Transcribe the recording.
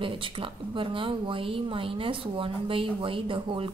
வச்சுக்கலாம். இப்போ பாருங்கள், y minus 1 by y the whole.